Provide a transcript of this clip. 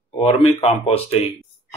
Vermi composting.